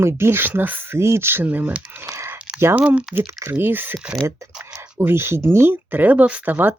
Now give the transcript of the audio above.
Більш насиченими. Я вам відкрию секрет. У вихідні треба вставати.